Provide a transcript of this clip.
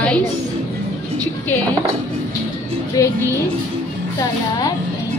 Rice, chicken, veggies, salad, and